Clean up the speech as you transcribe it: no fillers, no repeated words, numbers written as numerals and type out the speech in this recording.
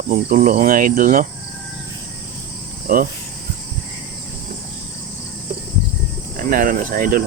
Bung tulo mga idol, no. Oh. Ana ra na sa idol.